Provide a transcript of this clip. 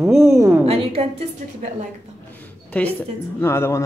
Ooh. And you can taste a little bit like that. Taste it. No, I don't want.